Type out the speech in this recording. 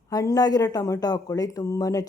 ಹಣ್ಣಾಗಿರೋ tomato ಹಾಕ್ಕೊಳ್ಳಿ, ತುಂಬಾ.